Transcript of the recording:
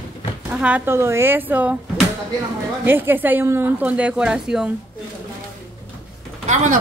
Ajá, todo eso. Es que sí hay un montón de decoración. Vámonos.